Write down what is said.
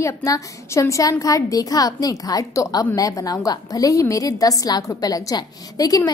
अपना शमशान घाट देखा आपने, घाट तो अब मैं बनाऊंगा, भले ही मेरे 10 लाख रुपए लग जाएं, लेकिन।